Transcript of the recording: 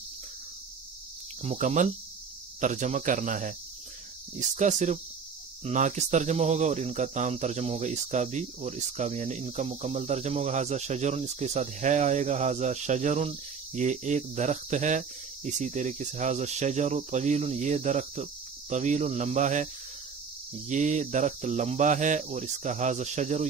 मुकम्मल तर्जमा करना है। इसका सिर्फ नाकिस तर्जमा होगा और इनका ताम तर्जमा होगा, इसका भी और इसका भी, यानी इनका मुकम्मल तर्जमा होगा। हाज़ा शजरुन, इसके साथ है आएगा, हाज़ा शजरुन ये एक दरख्त है। इसी तरीके से हाज़ा शजर तवीलुन, ये दरख्त तवीलुन लंबा है, ये दरख्त लंबा है। और इसका हाज़ा शजर।